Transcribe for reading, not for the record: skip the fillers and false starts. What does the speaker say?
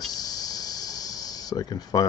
So I can file.